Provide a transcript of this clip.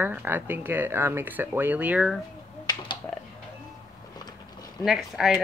I think it makes it oilier. But next item.